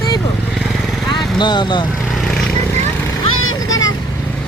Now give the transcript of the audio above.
না না।